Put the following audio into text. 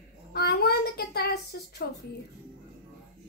I wanted to get the assist trophy.